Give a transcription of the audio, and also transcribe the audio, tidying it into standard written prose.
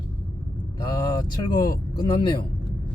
다 철거 끝났네요.